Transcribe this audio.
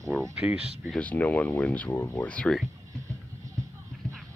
World peace because no one wins World War III.